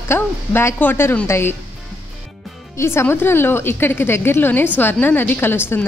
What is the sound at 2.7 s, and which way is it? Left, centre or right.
A woman's voice, left.